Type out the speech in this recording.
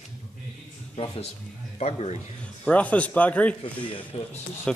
Rough as buggery. Rough as buggery. For video purposes. For